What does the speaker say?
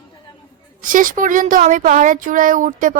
শেষ পর্যন্ত আমি পাহাড়ের চূড়ায় উঠতে।